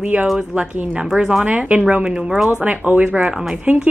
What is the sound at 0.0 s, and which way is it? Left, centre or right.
Speech, right.